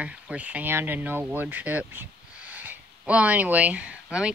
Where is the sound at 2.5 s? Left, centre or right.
Right.